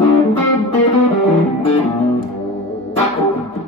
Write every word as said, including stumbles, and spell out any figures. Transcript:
(no speech)